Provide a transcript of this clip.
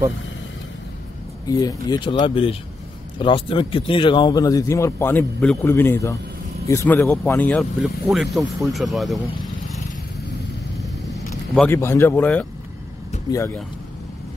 पर ये चल रहा है ब्रिज। रास्ते में कितनी जगहों पर नदी थी मगर पानी बिल्कुल भी नहीं था। इसमें देखो पानी यार बिल्कुल एकदम फुल चल रहा है देखो। बाकी भांजा बोला है ये आ गया।